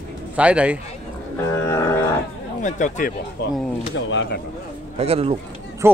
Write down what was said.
สายใด มันเจ้าเทพบ่ เจ้าว่ากัน ไปกันลูก